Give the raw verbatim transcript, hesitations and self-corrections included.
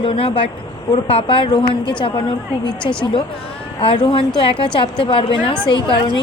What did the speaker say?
না, বাট ওর পাপার রোহানকে চাপানোর খুব ইচ্ছা ছিল, আর রোহান তো একা চাপতে পারবে না, সেই কারণেই।